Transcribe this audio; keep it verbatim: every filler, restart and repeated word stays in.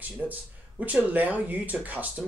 units, which allow you to custom